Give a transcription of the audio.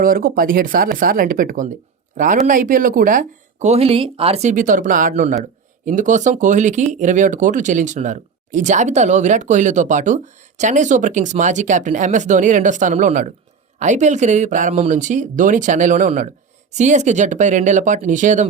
వరకు 17 సార్లు అంటిపెట్టుకుంది. రానున్న ఐపీఎల్లో కూడా కోహ్లీ ఆర్సీబీ తరపున ఆడనున్నాడు. ఇందుకోసం కోహ్లీకి 21 కోట్లు చెల్లించనున్నారు. ఈ జాబితాలో విరాట్ కోహ్లీతో పాటు చెన్నై సూపర్ కింగ్స్ మాజీ కెప్టెన్ ఎంఎస్ ధోని రెండో స్థానంలో ఉన్నాడు. ఐపీఎల్ కెరీర్ ప్రారంభం నుంచి ధోని చెన్నైలోనే ఉన్నాడు. సిఎస్కే జట్టుపై 2 ఏళ్ల పాటు నిషేధం.